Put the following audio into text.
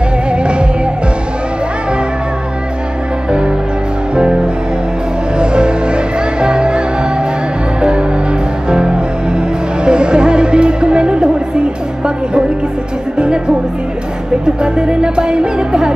तेरे प्यार दी इक मैनू लोड़ सी, बाकी होर किसी चीज दी ना थोड़ सी। वे तू कदर ना पाई मेरे प्यार।